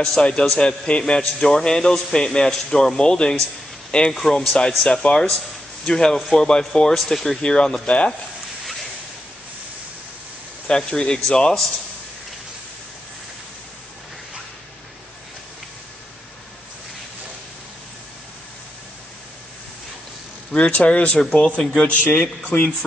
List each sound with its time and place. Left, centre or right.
0.0 s a man's voice: centre
10.7 s a man's voice: centre
20.5 s speech: left
21.2 s a man's voice: centre
21.8 s a man's voice: left